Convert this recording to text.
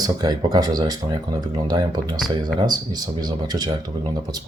Jest ok. Pokażę zresztą, jak one wyglądają. Podniosę je zaraz i sobie zobaczycie, jak to wygląda pod spodem.